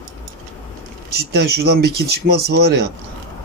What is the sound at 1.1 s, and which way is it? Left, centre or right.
Speech, right.